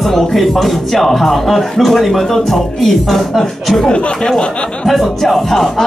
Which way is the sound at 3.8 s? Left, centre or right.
Centre.